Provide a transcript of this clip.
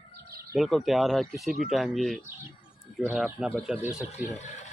बिल्कुल तैयार है, किसी भी टाइम ये जो है अपना बच्चा दे सकती है।